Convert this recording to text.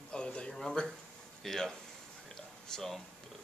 Other that you remember? Yeah, some. But.